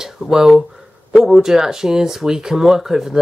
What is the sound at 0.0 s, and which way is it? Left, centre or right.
Speech, centre.